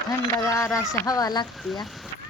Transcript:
थंडगार अशी हवा लागते या.